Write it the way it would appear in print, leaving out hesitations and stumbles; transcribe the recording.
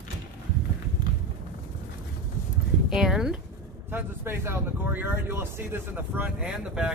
And tons of space out in the courtyard. You'll see this in the front and the back.